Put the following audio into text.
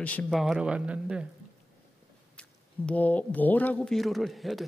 심방하러 갔는데 뭐라고 위로를 해야 되나?